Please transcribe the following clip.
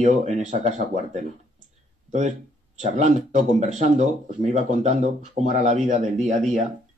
En esa casa cuartel. Entonces, charlando, conversando, pues me iba contando, pues, cómo era la vida del día a día.